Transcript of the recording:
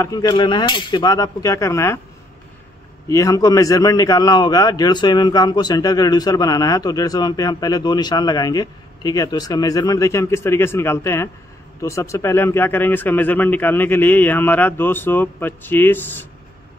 Marking कर लेना है। उसके बाद आपको क्या करना है, ये हमको मेजरमेंट निकालना होगा। 150 mm का हमको सेंटर का रिड्यूसर बनाना है। तो 150 mm पे हम पहले दो निशान लगाएंगे, ठीक है। तो इसका मेजरमेंट देखिए हम किस तरीके से निकालते हैं। तो सबसे पहले हम क्या करेंगे, इसका मेजरमेंट निकालने के लिए ये हमारा 225।